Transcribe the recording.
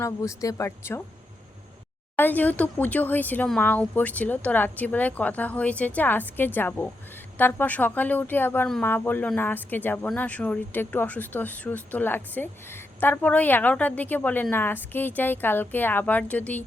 বুঝতে পারছো। কাল যেহেতু পুজো হয়েছিল, মা উপোস ছিল, তো রাত্রিবেলায় কথা হয়েছে যে আজকে যাব। তারপর সকালে উঠে আবার মা বলল না আজকে যাব না, শরীরটা একটু অসুস্থ অসুস্থ লাগছে। তারপর ওই 11টার দিকে বলে না আজকেই যাই, কালকে আবার যদি।